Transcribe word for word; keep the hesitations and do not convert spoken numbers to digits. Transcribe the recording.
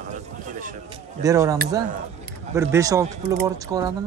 Kelishib. Beraveramiz a? Bir besh olti puli bor chiqaveradimi?